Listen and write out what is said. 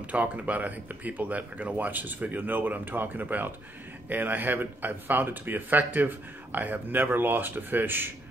Talking about. I think the people that are going to watch this video know what I'm talking about. And I've found it to be effective. I have never lost a fish.